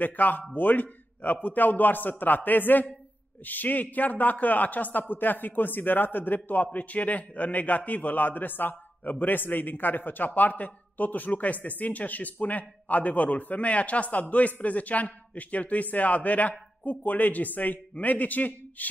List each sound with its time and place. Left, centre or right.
0.0 s a man's voice: left